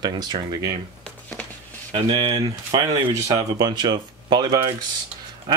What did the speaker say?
Things during the game. And then finally we just have a bunch of polybags.